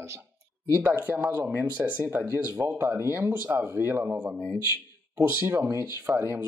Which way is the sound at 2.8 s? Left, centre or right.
Right.